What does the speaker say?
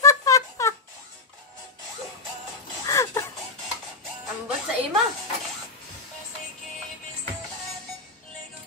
Ambot sa ima.